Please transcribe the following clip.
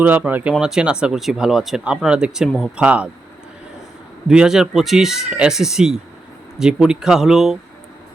আপনারা কেমন আছেন? আশা করছি ভালো আছেন। আপনারা দেখছেন মোহফাদ। 2025 এসএসসি যে পরীক্ষা হলো।